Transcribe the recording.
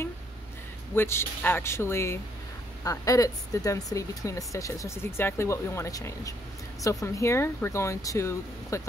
Which actually edits the density between the stitches, which is exactly what we want to change. So from here, we're going to click